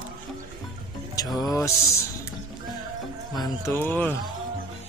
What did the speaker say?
Jos. Mantul.